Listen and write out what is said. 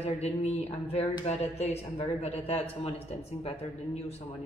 Than me, I'm very bad at this, I'm very bad at that, someone is dancing better than you, someone